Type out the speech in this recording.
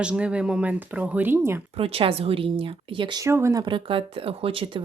Важливий момент про горіння, про час горіння. Якщо ви, наприклад, хочете